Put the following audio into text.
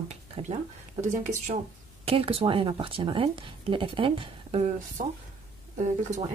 Très bien. La deuxième question, quel que soit n appartient à n, les fn sont, quel que soit.